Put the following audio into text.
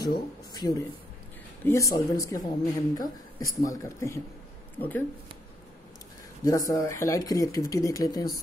तो ये सॉल्वेंट्स के फॉर्म में हम इनका इस्तेमाल करते हैं। ओके, जरा सा हैलाइड की रिएक्टिविटी देख लेते हैं।